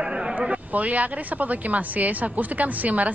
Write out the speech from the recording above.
Πολύ άγριες αποδοκιμασίες ακούστηκαν σήμερα.